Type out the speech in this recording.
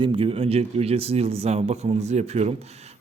Dediğim gibi öncelikle ücretsiz yıldızname bakımınızı yapıyorum.